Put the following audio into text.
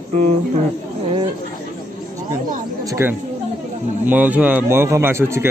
Chicken. Chicken. মই খাম rice with chicken.